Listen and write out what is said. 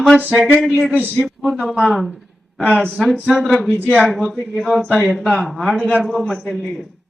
ನಮ್ಮ second leadership ನಮ್ಮ ಸಂಗಸಂದ್ರ ವಿಜಯ ಆಗ್ಬೋದು, ಇರುವಂತ ಎಲ್ಲ ಹಾಡುಗಾರರು ಮತ್ತೆ ಅಲ್ಲಿ.